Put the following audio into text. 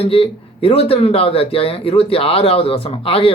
22வது அத்தியாயம் 26வது வசனம் ஆகிய.